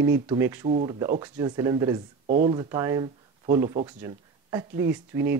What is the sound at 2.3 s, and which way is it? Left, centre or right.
Speech, right.